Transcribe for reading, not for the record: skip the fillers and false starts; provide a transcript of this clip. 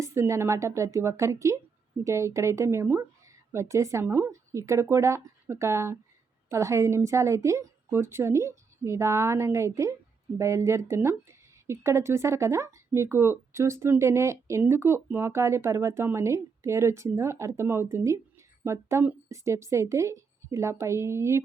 అనమాట ప్రతి ఒక్కరికి. ఇంకా ఇక్కడైతే మేము వచ్చేసాము. ఇక్కడ కూడా ఒక 15 నిమిషాలు అయితే కూర్చొని నిదానంగా అయితే బయలుదేరుతున్నాం. ఇక్కడ చూసారు కదా, మీకు చూస్తుంటేనే ఎందుకు మోకాలి పర్వతం అని పేరు వచ్చిందో అర్థమవుతుంది. మొత్తం స్టెప్స్ అయితే ఇలా పై.